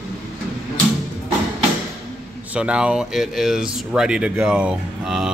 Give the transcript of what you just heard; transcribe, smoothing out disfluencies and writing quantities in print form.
So now it is ready to go.